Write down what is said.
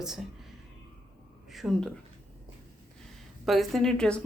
সুন্দর পাকিস্তানি ড্রেস।